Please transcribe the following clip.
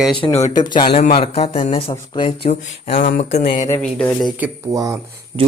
YouTube channel മറക്കാതെ തന്നെ subscribe ചെയ്യൂ. എന്നാൽ നമുക്ക് നേരെ വീഡിയോയിലേക്ക് പോവാം.